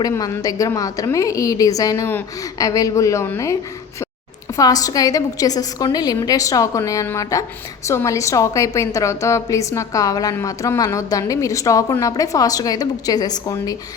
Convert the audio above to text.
మన దగ్గర మాత్రమే ఈ డిజైన్ అవైలబుల్లో ఉన్నాయి. ఫాస్ట్గా అయితే బుక్ చేసేసుకోండి, లిమిటెడ్ స్టాక్ ఉన్నాయన్నమాట. సో మళ్ళీ స్టాక్ అయిపోయిన తర్వాత ప్లీజ్ నాకు కావాలని మాత్రం అనొద్దండి. మీరు స్టాక్ ఉన్నప్పుడే ఫాస్ట్గా అయితే బుక్ చేసేసుకోండి.